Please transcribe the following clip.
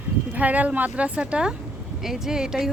Viral মাদ্রাসাটা এই যে এটাই।